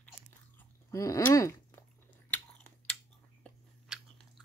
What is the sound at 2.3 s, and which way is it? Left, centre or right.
Chewing, centre.